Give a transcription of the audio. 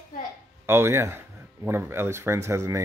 But Oh yeah, one of Ellie's friends has a name.